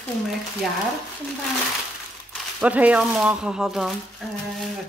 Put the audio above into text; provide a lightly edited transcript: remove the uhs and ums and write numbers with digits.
Ik voel me echt jarig vandaag. Wat heb je allemaal gehad dan?